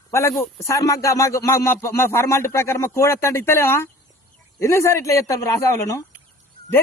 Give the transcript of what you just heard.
వాళ్ళకు సార్ మాకు మా ఫార్మాలిటీ ప్రకారం మాకు కోడ్ వస్తా అంటే ఇస్తలేమా? ఎందుకు సార్ ఇట్లా చేస్తారు రాసావులను?